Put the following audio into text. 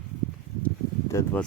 Т-20.